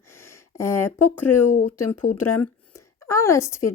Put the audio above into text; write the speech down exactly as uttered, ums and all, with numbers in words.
e, pokrył tym pudrem, ale stwierdziłam,